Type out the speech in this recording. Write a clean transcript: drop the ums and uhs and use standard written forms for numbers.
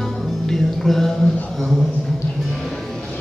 Dear ground.